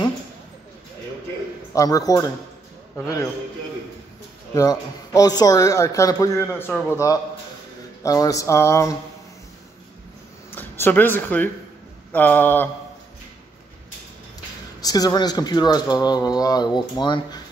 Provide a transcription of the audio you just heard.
Are you okay? I'm recording a video. Recording? Yeah. Oh, sorry. I kind of put you in it. Sorry about that. So basically, schizophrenia is computerized, blah, blah, blah, blah. I woke mine.